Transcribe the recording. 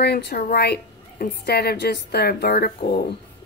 Room to write instead of just the vertical.